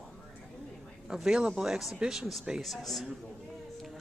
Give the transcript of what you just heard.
Available exhibition spaces.